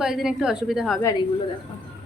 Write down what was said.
কয়েকদিন একটু অসুবিধা হবে। আর এগুলো দেখো।